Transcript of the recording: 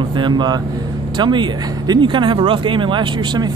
With them. Tell me, didn't you kind of have a rough game in last year's semifinal?